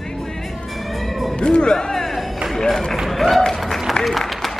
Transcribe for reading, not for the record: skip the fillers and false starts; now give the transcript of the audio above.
Hoorah! Yeah.